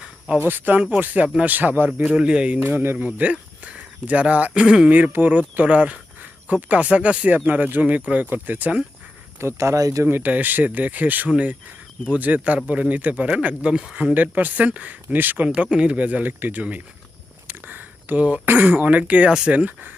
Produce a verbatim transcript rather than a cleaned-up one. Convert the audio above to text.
অবস্থান পড়ছে আপনার সাভার বিরুলিয়া ইউনিয়নের মধ্যে। যারা মিরপুর উত্তরার খুব কাছাকাছি আপনারা জমি ক্রয় করতে চান, তো তারা এই জমিটা এসে দেখে শুনে বুঝে তারপরে নিতে পারেন। একদম হান্ড্রেড পারসেন্ট নিষ্কণ্টক নির্ভেজাল একটি জমি। তো অনেকেই আছেন।